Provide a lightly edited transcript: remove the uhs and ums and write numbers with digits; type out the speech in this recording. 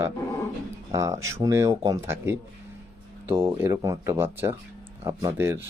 শুনেও কম থাকি। তো এরকম একটা বাচ্চা আপনাদের।